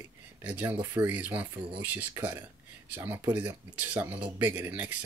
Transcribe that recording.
That Jungle Fury is one ferocious cutter. So I'm going to put it up to something a little bigger the next